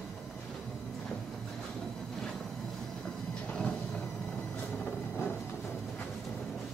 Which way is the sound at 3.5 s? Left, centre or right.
Centre.